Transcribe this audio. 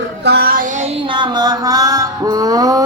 దుర్గాయై నమః. ఓం.